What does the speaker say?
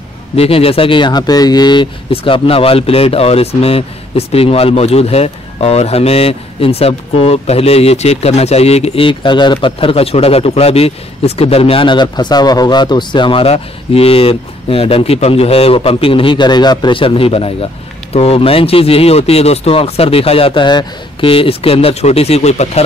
देखें जैसा कि यहाँ पे ये इसका अपना वाल प्लेट और इसमें स्प्रिंग वाल मौजूद है और हमें इन सब को पहले ये चेक करना चाहिए कि एक अगर पत्थर का छोटा सा टुकड़ा भी इसके दरमियान अगर फंसा हुआ होगा तो उससे हमारा ये डंकी पंप जो है वो पंपिंग नहीं करेगा, प्रेशर नहीं बनाएगा। तो मेन चीज़ यही होती है दोस्तों, अक्सर देखा जाता है कि इसके अंदर छोटी सी कोई पत्थर।